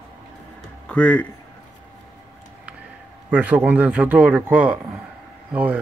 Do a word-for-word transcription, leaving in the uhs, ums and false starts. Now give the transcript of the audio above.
Qui questo condensatore qua dove?